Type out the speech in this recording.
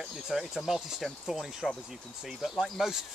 It's a multi-stem thorny shrub, as you can see, but like most